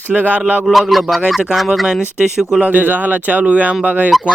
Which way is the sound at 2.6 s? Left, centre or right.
Right.